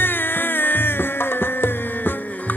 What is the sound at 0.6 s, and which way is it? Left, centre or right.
Music, left.